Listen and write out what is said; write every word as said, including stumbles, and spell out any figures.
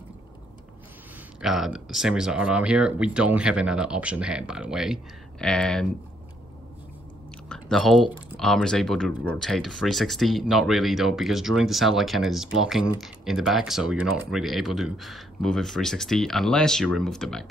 Uh, same as the other arm here. We don't have another option hand, by the way. And the whole arm is able to rotate to three sixty. Not really though, because during the satellite cannon is blocking in the back, so you're not really able to move it three sixty unless you remove the back.